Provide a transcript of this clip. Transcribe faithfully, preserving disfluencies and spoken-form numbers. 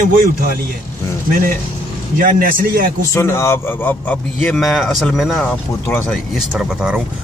वही उठा ली है मैंने या नेस्ले या सुन, अब अब अब ये मैं असल में ना आपको थोड़ा सा इस तरह बता रहा हूँ।